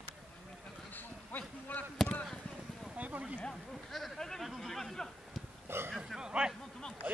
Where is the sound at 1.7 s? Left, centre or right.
Left.